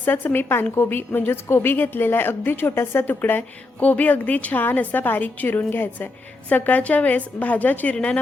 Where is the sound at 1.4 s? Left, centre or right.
Left.